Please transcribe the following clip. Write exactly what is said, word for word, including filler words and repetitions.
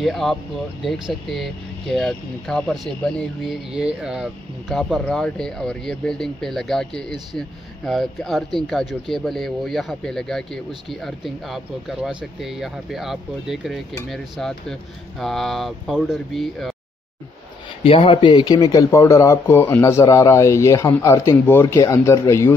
ये आप देख सकते हैं कि कॉपर से बने हुए ये कॉपर रॉड है और ये बिल्डिंग पे लगा के इस अर्थिंग का जो केबल है वो यहाँ पे लगा के उसकी अर्थिंग आप करवा सकते हैं। यहाँ पे आप देख रहे हैं कि मेरे साथ पाउडर भी यहाँ पे केमिकल पाउडर आपको नज़र आ रहा है। ये हम अर्थिंग बोर के अंदर यूज़।